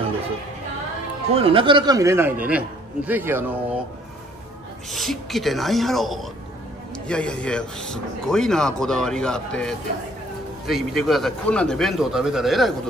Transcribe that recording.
なんです。こういうのなかなか見れないんでね、ぜひ漆器って何やろう、いやいやいや、すっごいな、こだわりがあってって、ぜひ見てください。こんなんで弁当食べたらえらいこと。